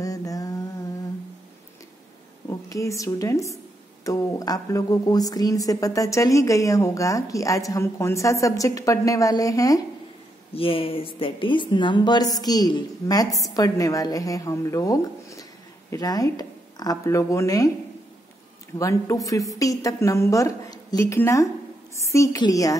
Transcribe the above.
Okay students, तो आप लोगों को स्क्रीन से पता चल ही गया होगा कि आज हम कौन सा सब्जेक्ट पढ़ने वाले हैं। Yes, that is number skill, maths पढ़ने वाले हैं हम लोग, राइट। आप लोगों ने 1 to 50 तक नंबर लिखना सीख लिया।